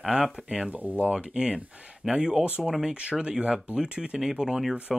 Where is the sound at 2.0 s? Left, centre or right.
Centre.